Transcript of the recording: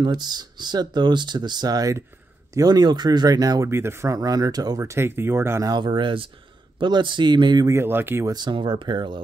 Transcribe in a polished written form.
Let's set those to the side. The Oneil Cruz right now would be the front runner to overtake the Yordan Alvarez. But let's see, maybe we get lucky with some of our parallels.